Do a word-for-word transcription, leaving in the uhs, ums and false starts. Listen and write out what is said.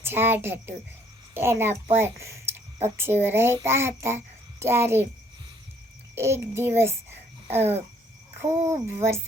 ઝાડ હતું, એના પર પક્ષીઓ રહેતા હતા. ત્યારે એક દિવસ ખૂબ વરસાદ.